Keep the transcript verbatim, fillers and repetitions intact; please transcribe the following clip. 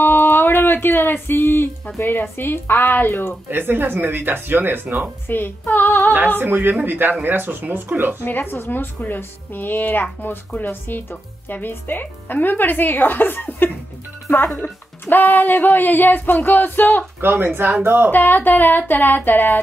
Ahora va a quedar así. A ver, así. ¡Halo! Es de las meditaciones, ¿no? Sí. La hace muy bien meditar, mira sus músculos. Mira sus músculos. Mira, musculosito. ¿Ya viste? A mí me parece que quedó bastante mal. Vale, voy allá, esponjoso. Comenzando. Ta, ta, ta, ta, ta.